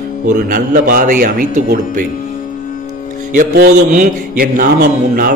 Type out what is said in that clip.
ஒரு நல்ல பாதையை அமைத்து கொடுப்பேன். எப்போதும் என் நாமம் உன்.